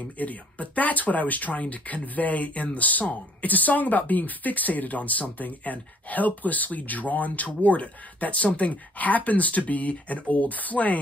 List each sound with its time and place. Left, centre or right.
0.2 s speech: left